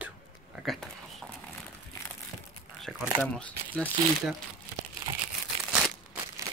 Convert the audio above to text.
Acá estamos. Ya cortamos la cinta.